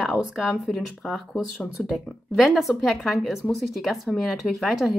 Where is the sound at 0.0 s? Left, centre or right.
Centre.